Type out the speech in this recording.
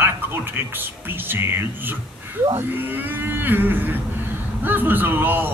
Aquatic species. That was a long.